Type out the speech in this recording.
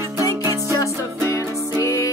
You think it's just a fantasy.